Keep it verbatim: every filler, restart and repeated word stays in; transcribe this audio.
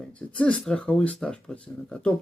Це страховий стаж працівника. Тобто